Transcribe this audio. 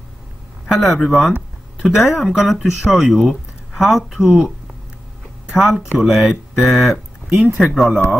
Hello everyone, today I'm going to show you how to calculate the integral of